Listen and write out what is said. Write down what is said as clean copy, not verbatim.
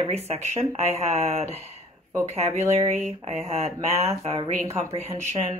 Every section. I had vocabulary, I had math, reading comprehension,